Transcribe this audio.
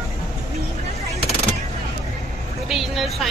Regional.